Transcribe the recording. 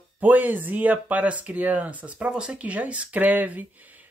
Poesia para as crianças. Para você que já escreve,